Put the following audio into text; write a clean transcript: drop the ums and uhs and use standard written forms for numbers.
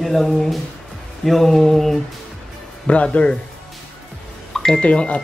Yun lang yung brother. Ito yung